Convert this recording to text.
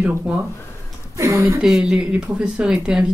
Leroy, où les professeurs étaient invités.